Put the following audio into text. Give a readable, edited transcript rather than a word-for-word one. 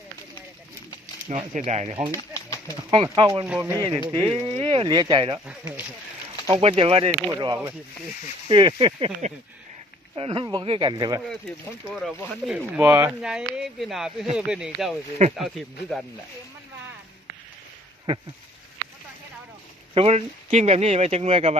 เนาะ เสียดายเลย ของเฮามันบ่มีนี่ติ เหลือใจแล้ว ของเพิ่นจะว่าได้พูดออกเลย มันบ่คือกันแต่ว่า ถิ่มของตัวเราบ่ทันมี บ่ มันใหญ่ ปีหน้าปีฮื้อปีนี้เจ้าสิเอาถิ่มคือกันแหละ มันว่าบ่ต้องเฮ็ดเอาดอก สมมุติกิ่งแบบนี้ไว้จักหน่วยก็ว่า